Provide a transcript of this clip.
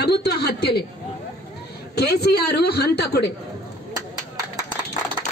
ప్రభుత్వ హత్యలే. కేసీఆర్ హంతకుడే.